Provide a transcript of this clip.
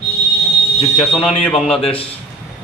যে চেতনা নিয়ে বাংলাদেশ।